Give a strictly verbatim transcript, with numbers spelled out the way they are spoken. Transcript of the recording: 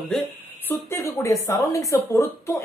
வந்து சுத்தி இருக்கக்கூடிய சரௌண்டிங்ஸை பொறுத்தும்.